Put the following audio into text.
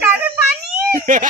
पानी।